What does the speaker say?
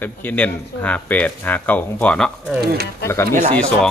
แต่ที่เน้น58 59ของพ่อเนาะ เออ แล้วก็มี42